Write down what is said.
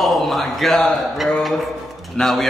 Oh my God, bro. Now we